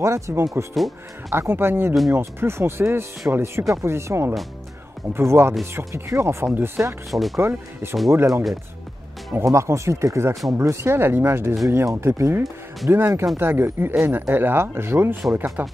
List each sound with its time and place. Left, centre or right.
0.0 s speech: right
7.1 s speech: centre
7.3 s speech: right